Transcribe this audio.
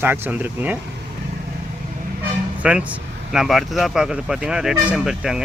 Stocks வந்திருக்குங்க. Friends, நம்ம அடுத்ததாக பார்க்குறது பார்த்தீங்கன்னா ரெட் செம்பருத்தாங்க.